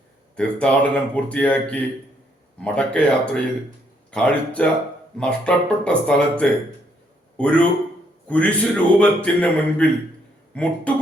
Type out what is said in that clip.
തീർത്ഥാടനം പൂർത്തിയാക്കി മടക്കയാത്രയിൽ കാഴ്ച നഷ്ടപ്പെട്ട സ്ഥലത്ത് ഒരു കുരിശു രൂപത്തിന് മുൻപിൽ.